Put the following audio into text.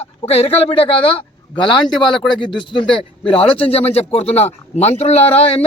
ఒక ఎరకల బిడ్డ కాదా? గలాంటి వాళ్ళకు కూడా దుస్తుంటే మీరు ఆలోచన చేయమని చెప్పి కోరుతున్నా. మంత్రులారా,